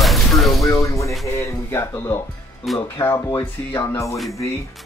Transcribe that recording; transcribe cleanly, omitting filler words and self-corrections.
Trill Will, we went ahead and we got the little cowboy tee. Y'all know what it be.